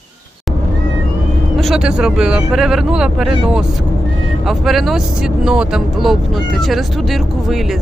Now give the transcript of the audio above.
Ну що ти зробила? Перевернула переноску, а в переносці дно там лопнуте, через ту дирку виліз.